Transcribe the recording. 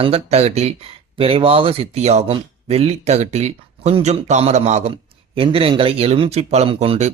தங்கத்தகட்டில் விரைவாக சித்தியாகும். வெள்ளித்தகட்டில் கொஞ்சம் தாமதமாகும். எந்திரங்களை எலுமிச்சை பழம் கொண்டு